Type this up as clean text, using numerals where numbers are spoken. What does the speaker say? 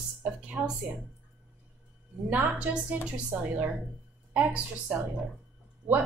Of calcium. Not just intracellular, extracellular. What